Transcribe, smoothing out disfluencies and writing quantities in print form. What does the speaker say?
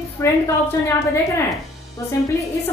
friend का option यहाँ पे देख रहे हैं, तो सिंपली इस